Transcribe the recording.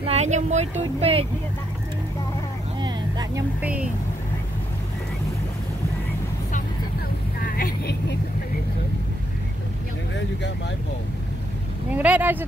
ឡាយខ្ញុំមួយទូចពេកដាក់ខ្ញុំពីរ សុំទៅដែរ You got my phone. នាងរ៉េតឲ្យ។